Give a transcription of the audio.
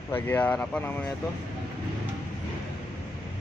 Bagian apa namanya itu?